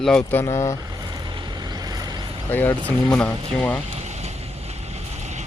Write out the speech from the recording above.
लावताना काही अडचणी म्हणा किंवा.